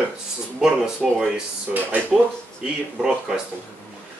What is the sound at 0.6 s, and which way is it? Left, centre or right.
Speech, centre.